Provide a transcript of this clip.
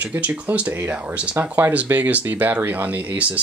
Which will get you close to 8 hours. It's not quite as big as the battery on the Asus